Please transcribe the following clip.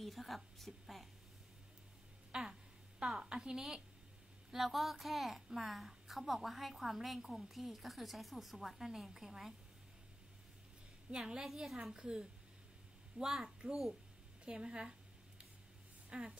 เท่ากับ 18 อ่ะ ต่ออ่ะทีนี้ เราก็แค่มาเขาบอกว่าให้ความเร่งคงที่ก็คือใช้สูตรสุวัตนั่นเองโอเคไหม อย่างแรกที่จะทำคือ วาดรูป โอเคไหมคะ อ่ะ